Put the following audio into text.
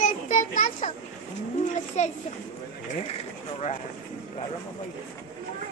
Este paso. No sé.